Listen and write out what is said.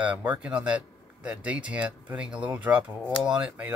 Working on that detent, putting a little drop of oil on it made